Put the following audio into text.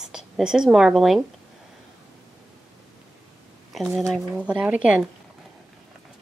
This is marbling. And then I roll it out again.